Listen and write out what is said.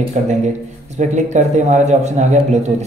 Click कर देंगे। इस पर क्लिक करते ही हमारा जो ऑप्शन आ गया ब्लूटूथ।